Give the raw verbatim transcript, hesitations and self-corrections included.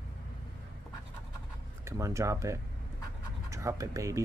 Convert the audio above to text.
Come on, drop it. Drop it, baby.